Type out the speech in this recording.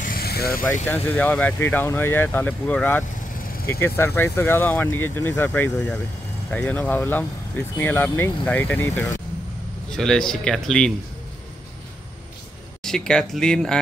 এবার by chance যদি আবার ব্যাটারি ডাউন হয়ে যায় তাহলে পুরো রাত কেকের সারপ্রাইজ তো গেল, আমার নিজের জন্যই সারপ্রাইজ হয়ে যাবে। তাই জন্য ভাবলাম রিস্ক নিয়ে লাভ নেই, গাড়িটা নিয়ে বেরোনো। চলে এসেছি ক্যাথলিন।